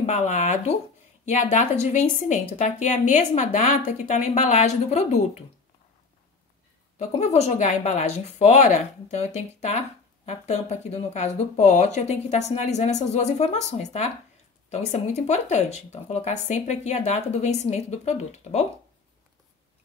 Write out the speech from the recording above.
Embalado e a data de vencimento, tá? Aqui é a mesma data que tá na embalagem do produto. Então, como eu vou jogar a embalagem fora, então eu tenho que tá na tampa aqui, no caso do pote, eu tenho que tá sinalizando essas duas informações, tá? Então, isso é muito importante. Então, colocar sempre aqui a data do vencimento do produto, tá bom?